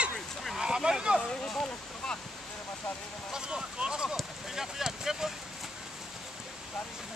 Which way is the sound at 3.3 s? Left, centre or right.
Centre.